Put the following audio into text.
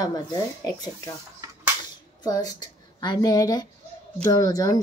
Mother, etc. First, I made a Dolodran